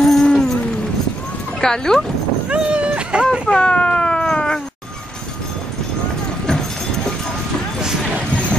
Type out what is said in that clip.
Kalu? Hoppa.